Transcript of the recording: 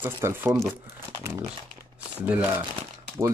Hasta el fondo, amigos, de la bolsa.